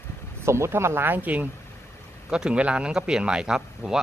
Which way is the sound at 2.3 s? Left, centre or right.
Centre.